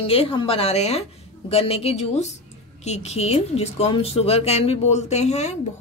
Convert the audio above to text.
हम बना रहे हैं गन्ने के जूस की खीर, जिसको हम शुगर कैन भी बोलते हैं।